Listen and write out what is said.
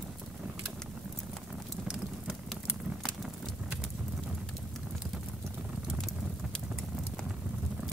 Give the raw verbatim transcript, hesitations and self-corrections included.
(no speech)